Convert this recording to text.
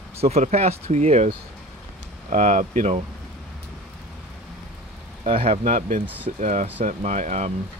So for the past 2 years, I have not been sent my